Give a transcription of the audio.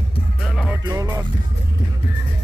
Dela diolos.